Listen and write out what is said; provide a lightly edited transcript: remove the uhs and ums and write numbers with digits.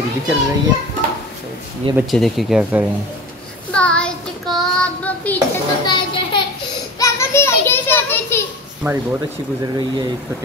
भी चल रही है। तो ये बच्चे देखिए क्या कर रहे हैं। हमारी बहुत अच्छी गुजर गई है। एक तो।